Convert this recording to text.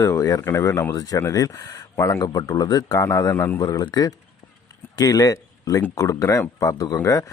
ஏற்கனவே நமது சேனலில் வழங்கப்பட்டுள்ளது. காணாத நண்பர்களுக்கு கீழே லிங்க் கொடுக்குறேன், பார்த்துக்கோங்க.